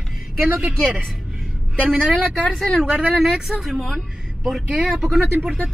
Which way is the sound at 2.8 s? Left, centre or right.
Centre.